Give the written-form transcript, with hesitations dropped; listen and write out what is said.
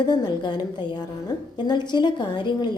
നൽകാനും തയ്യാറാണ്. എന്നാൽ ചില കാര്യങ്ങളിൽ.